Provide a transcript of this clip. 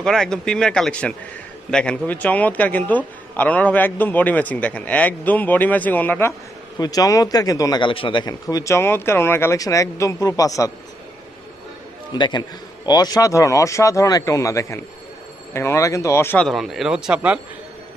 করা একদম premier collection. দেখেন খুবই চমৎকার কিন্তু। আর ওনার হবে একদম বডি ম্যাচিং, দেখেন একদম বডি ম্যাচিং ওনাটা, খুবই চমৎকার কিন্তু ওনার কালেকশন। দেখেন খুবই চমৎকার ওনার কালেকশন, একদম পুরো 5 হাত। দেখেন অসাধারণ অসাধারণ একটা ওনা। দেখেন দেখেন ওনারা কিন্তু অসাধারণ। এটা হচ্ছে আপনার